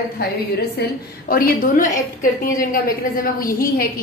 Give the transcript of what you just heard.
थायोयूरासिल, और ये दोनों एक्ट करती हैं, जो इनका मैकेनिज्म है वो यही है कि।